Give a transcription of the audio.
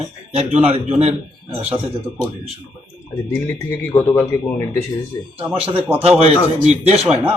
একজন আরেকজনের সাথে যত কোঅর্ডিনেশন করে। আচ্ছা, দিল্লি থেকে কি গতকালকে কোনো নির্দেশ এসেছে? আমার সাথে কথা হয়েছে, নির্দেশ হয় না।